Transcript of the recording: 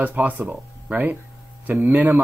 As possible, right? To minimize.